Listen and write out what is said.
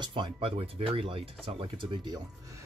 Fine. By the way, it's very light. It's not like it's a big deal.